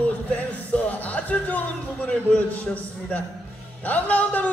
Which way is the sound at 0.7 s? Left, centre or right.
Left.